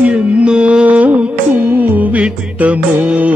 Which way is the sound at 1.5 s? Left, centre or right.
Right.